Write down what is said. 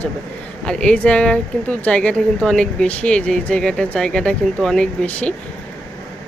যাবে। আর এই জায়গায় কিন্তু জায়গাটা কিন্তু অনেক বেশি, এই যে এই জায়গাটা কিন্তু অনেক বেশি।